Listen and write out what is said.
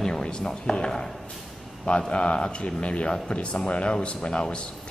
Is not here, but actually maybe I put it somewhere else when I was.